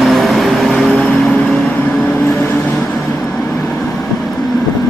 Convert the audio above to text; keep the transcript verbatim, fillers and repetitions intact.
(no speech)